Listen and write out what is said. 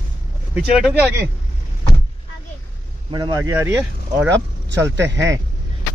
पीछे बैठोगे आगे? आगे। मैडम आगे आ रही है और अब चलते हैं।